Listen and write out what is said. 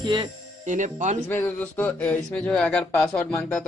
ये NF on. इसमें जो दोस्तों इसमें जो है अगर पासवर्ड मांगता है।